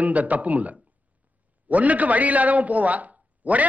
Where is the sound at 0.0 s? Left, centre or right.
Right.